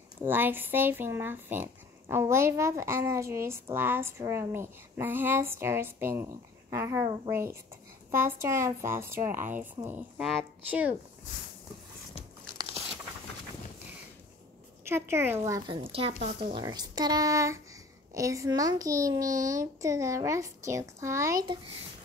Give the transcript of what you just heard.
Like saving Muffin. A wave of energy splashed through me. My head started spinning. My heart raced. Faster and faster I sneezed. Achoo! Chapter 11. Cat Burglars. Ta-da! It's Monkey Me to the rescue, Clyde.